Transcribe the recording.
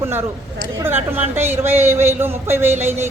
ఉన్నారు. ఇప్పుడు కట్టమంటే 20,000 30,000 అయినాయి.